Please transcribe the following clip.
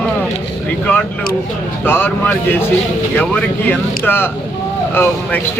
రికార్డులు తారుమారు చేసి ఎవరికి ఎంత.